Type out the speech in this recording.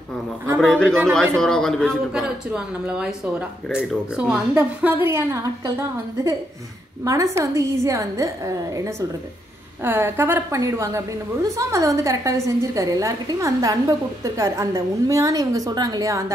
ஆமா, அப்புறம் எதிர்க்க வந்து வாய்ஸ் ஓவரா உட்காந்து பேசிட்டு உட்கார வச்சிருவாங்க நம்மள வாய்ஸ் ஓவரா. Right, okay. So அந்த மாதிரியான ஆட்கள் தான் வந்து மனசை வந்து ஈஸியாக வந்து என்ன சொல்கிறது, கவர் அப் பண்ணிடுவாங்க அப்படின்னும் பொழுது சோம் அதை வந்து கரெக்டாகவே செஞ்சிருக்காரு. எல்லாருக்கிட்டையும் அந்த அன்பை கொடுத்துருக்காரு. அந்த உண்மையான இவங்க சொல்கிறாங்க இல்லையா, அந்த